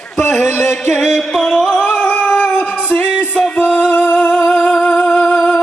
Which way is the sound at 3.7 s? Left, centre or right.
Left.